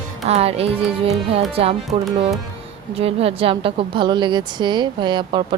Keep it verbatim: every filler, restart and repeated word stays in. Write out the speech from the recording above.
আর এই যে জুয়েল ভাইয়া জাম্প করলো, জুয়েল ভাইয়ার জাম্পটা খুব ভালো লেগেছে। ভাইয়া পরপর।